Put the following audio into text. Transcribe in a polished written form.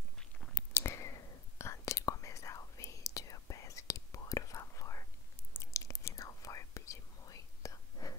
Antes de começar o vídeo, eu peço que, por favor, se não for pedir muito,